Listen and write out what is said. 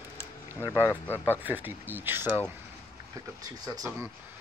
And they're about $1.50 each, so picked up two sets of them.